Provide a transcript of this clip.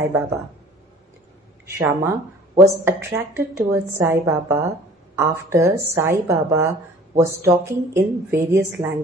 Baba. Shama was attracted towards Sai Baba after Sai Baba was talking in various languages.